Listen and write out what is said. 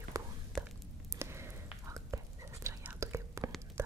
Che punta. Ok, sei sdraiato che punta.